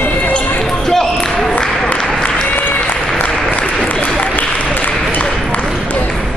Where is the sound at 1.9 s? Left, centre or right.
Left.